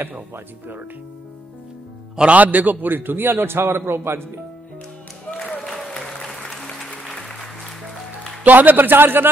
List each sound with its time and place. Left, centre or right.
2.1 s a man's voice: right
5.7 s applause: centre
7.1 s music: centre
8.5 s a man's voice: right